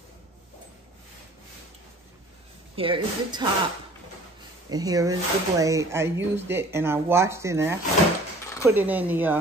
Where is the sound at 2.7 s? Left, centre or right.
Centre.